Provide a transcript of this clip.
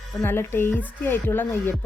അപ്പോൾ നല്ല ടേസ്റ്റി ആയിട്ടുള്ള നെയ്യപ്പം.